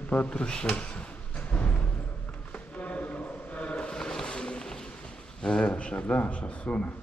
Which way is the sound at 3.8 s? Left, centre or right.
Centre.